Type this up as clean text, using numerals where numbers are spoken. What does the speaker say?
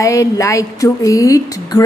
I like to eat.